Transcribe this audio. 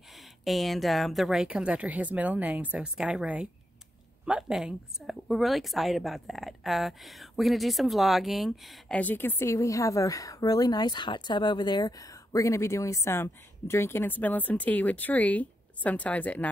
And the Ray comes after his middle name, so Sky Ray Mukbang. So we're really excited about that. We're going to do some vlogging. As you can see, we have a really nice hot tub over there. We're going to be doing some drinking and smelling some tea with Tree sometimes at night.